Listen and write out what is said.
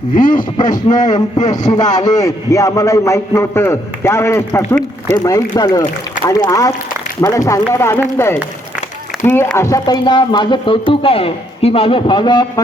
20 प्रश्न MPSCला आले हे आम्हालाही माहीत नव्हतं. त्यावेळेसपासून हे माहीत झालं. आणि आज मला सांगायला आनंद आहे की अशा ताईंना माझं कौतुक आहे की माझं फॉलोअप.